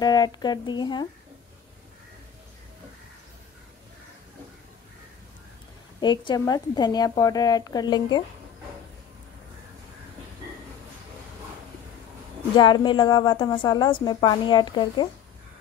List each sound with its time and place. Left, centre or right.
0.0 s speech: centre
5.9 s speech: centre
12.5 s a woman's voice: centre